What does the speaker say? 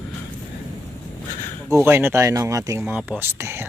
Magukay na tayo ng ating mga poste.